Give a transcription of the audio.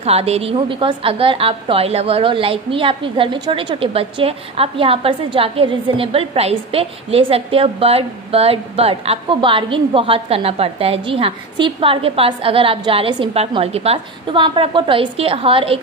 दिखा दे रही हूँ, because अगर आप टॉय लवर हो लाइक मी, आपके घर में छोटे छोटे बच्चे हैं, आप यहाँ पर से जाके रिजनेबल प्राइस पे ले सकते हो। बट आपको बार्गिन बहुत करना पड़ता है। जी हाँ, सिम पार्क के पास अगर आप जा रहे हैं, SIM park mall के पास, तो वहाँ पर आपको टॉयज़ के हर एक